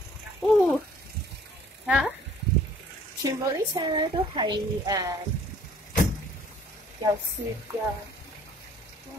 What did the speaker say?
哦，嚇！全部啲車咧都係有雪㗎。